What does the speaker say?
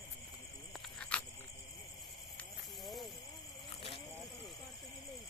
Oo. Party nila eh.